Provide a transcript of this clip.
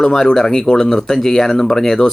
മാരോട് ഇറങ്ങിക്കോളും നൃത്തം ചെയ്യാനെന്നും പറഞ്ഞ് ഏതോ.